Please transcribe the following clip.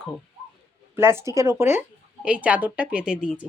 প্লাস্টিকের ওপরে এই চাদরটা পেতে দিয়েছি।